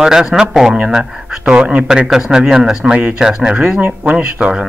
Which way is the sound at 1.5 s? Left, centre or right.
Right.